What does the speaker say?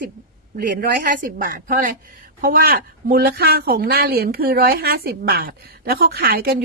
เหรียญ150 บาท เพราะอะไร เพราะว่ามูลค่าของหน้าเหรียญคือ150 บาท แล้วเขาขายกัน